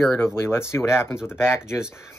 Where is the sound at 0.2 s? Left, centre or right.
Left.